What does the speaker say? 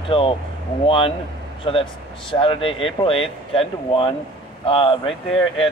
Till 1. So that's Saturday, April 8th, 10 to 1, right there at